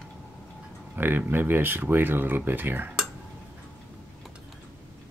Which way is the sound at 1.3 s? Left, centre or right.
Right.